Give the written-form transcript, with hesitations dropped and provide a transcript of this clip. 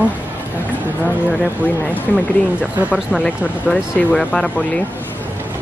Κοιτάξτε εδώ, τι ωραία που είναι. Έχει και με Grinch. Αυτό θα πάρω στον Αλέξανδρο, θα του αρέσει σίγουρα πάρα πολύ.